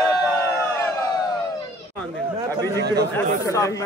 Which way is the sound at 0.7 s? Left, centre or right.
Centre.